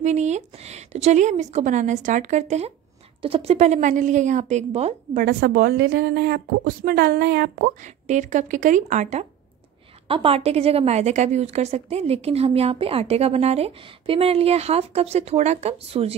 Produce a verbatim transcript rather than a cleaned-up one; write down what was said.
भी नहीं है। तो चलिए हम इसको बनाना स्टार्ट करते हैं। तो सबसे पहले मैंने लिया यहाँ पे एक बॉल, बड़ा सा बॉल ले लेना है आपको। उसमें डालना है आपको डेढ़ कप के करीब आटा। आप आटे की जगह मैदे का भी यूज कर सकते हैं, लेकिन हम यहाँ पे आटे का बना रहे हैं। फिर मैंने लिया हाफ कप से थोड़ा कम सूजी।